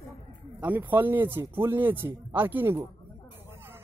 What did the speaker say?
আমি ফল নিয়েছি, ফুল নিয়েছি, আর কি নিব?